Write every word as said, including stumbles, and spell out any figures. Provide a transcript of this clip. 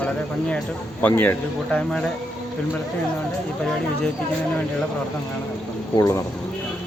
വളരെ ഭംഗിയായിട്ട് ഭംഗിയായിട്ട് ഒരു കൂട്ടായ്മയുടെ പിൻബലത്തിൽ നിന്നുകൊണ്ട് ഈ പരിപാടി വിജയിപ്പിക്കുന്നതിന് വേണ്ടിയുള്ള പ്രവർത്തനങ്ങളാണ് നടത്തുന്നത്. കൂടുതൽ നടത്തുന്നത്.